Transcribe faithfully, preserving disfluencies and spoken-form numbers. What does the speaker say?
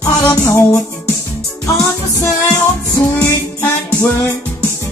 I don't know what I'm say, I'll say anyway.